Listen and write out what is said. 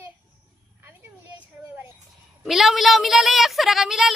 আমি তো মিলিয়ে ছাড়বো এবারে। মিলাও মিলাও, মিলালেই 100 টাকা, মিলালে।